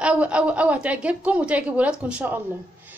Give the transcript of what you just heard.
قوي قوي قوي، هتعجبكم وتعجب ولادكم ان شاء الله.